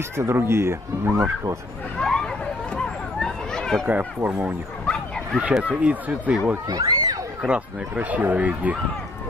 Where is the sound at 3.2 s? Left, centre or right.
Centre.